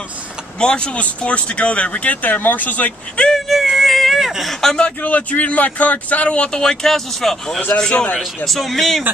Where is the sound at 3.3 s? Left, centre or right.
Centre.